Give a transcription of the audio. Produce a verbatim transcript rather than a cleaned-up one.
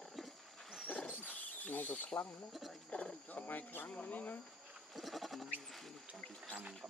ថ្ងៃក៏ខ្លាំងណាស់ សម័យខ្លាំងនេះណា ចង់ពីខំ។